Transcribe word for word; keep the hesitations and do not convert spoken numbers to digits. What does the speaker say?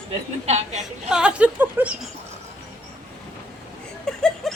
ഞാൻ കേട്ടില്ല.